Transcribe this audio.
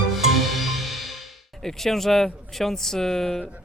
Księże, ksiądz.